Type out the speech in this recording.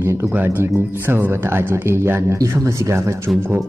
Dhugaa diiguuf sababa ta'a jedhee yaadne. Dhiifama si gaafachuun koo.